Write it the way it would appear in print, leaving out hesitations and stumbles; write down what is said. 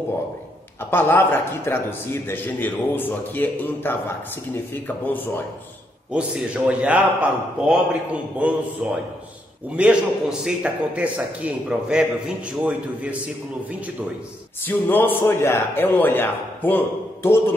Pobre. A palavra aqui traduzida, generoso, aqui é intavá, que significa bons olhos. Ou seja, olhar para o pobre com bons olhos. O mesmo conceito acontece aqui em Provérbio 28, versículo 22. Se o nosso olhar é um olhar bom, todo